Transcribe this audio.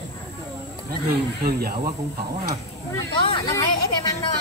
Nó thương vợ quá cũng khổ ha. Không có, đâu phải ép em ăn đâu.